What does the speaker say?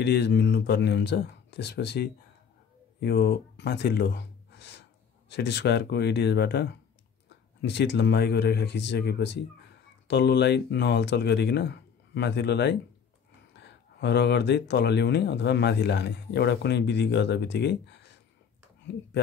एडिएज मिल्नुपर्ने हुन्छ। त्यसपछि यो माथिल्लो सेट स्क्वायरको एडिएजबाट निश्चित लम्बाइको रेखा खिचिसकेपछि तल्लोलाई नहलचल गरिकन माथिल्लोलाई रगड्दै तल ल्याउने अथवा माथि लाने एउटा कुनै विधि गर्दा बित्तिकै।